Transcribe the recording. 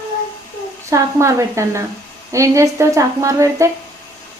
చాక్మార్ పెట్టన్నా. ఏం చేస్తావు చాక్మార్ పెడితే?